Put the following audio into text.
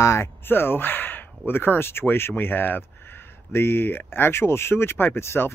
Hi. So, with the current situation we have, the actual sewage pipe itself